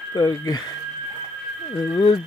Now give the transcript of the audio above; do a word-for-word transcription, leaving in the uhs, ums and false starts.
Porque.